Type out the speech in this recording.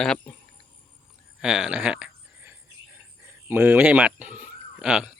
นะครับ นะฮะ มือไม่ใช่หมัด